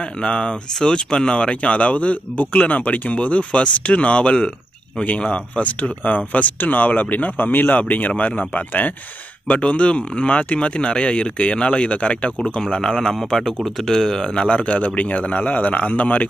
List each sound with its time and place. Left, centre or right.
0.0 s speech: left
13.1 s speech: centre; by 16.3 s left